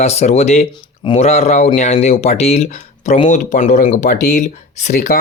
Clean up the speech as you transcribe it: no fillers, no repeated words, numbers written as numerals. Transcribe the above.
Sarvade, Murarrao Dnyandev Patil, Pramod Pandurang Patil, Shrikant.